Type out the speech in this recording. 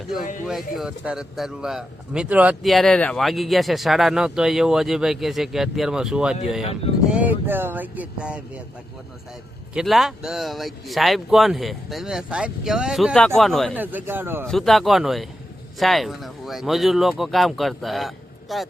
જો કુવાય ગયો અત્યારમાં. મિત્રો, અત્યારે વાગી ગયા છે 9:30, તો એવું અજયભાઈ કહે છે કે અત્યારમાં સુવા દ્યો એમ. એ 10 વાગે ટાઈમ હે તકવાનો સાહેબ. કેટલા? 10 વાગે. સાહેબ કોણ છે? તમે સાહેબ કહેવાય ને. સુતા કોણ હોય? મને જગાડો. સુતા કોણ હોય સાહેબ? મને હુવાઈ. મજૂર લોકો કામ કરતા હોય. કાંઈ.